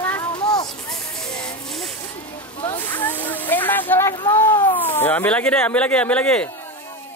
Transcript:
Lima gelasmu. Ya, ambil lagi deh, ambil lagi, ambil lagi.